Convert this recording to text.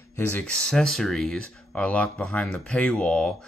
His accessories are locked behind the paywall.